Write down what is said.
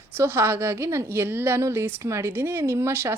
So ಹಾಗಾಗಿ ನಾನು ಎಲ್ಲನೂ ಲೀಸ್ಟ್ ಮಾಡಿದ್ದೀನಿ. ನಿಮ್ಮ.